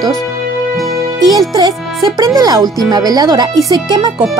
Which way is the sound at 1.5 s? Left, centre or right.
Right.